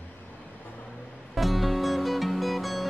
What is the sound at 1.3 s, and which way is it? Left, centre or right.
Music, centre.